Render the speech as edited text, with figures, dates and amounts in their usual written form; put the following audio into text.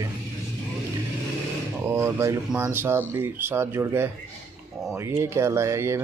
और भाई लुकमान साहब भी साथ जुड़ गए। और ये क्या लाया, ये?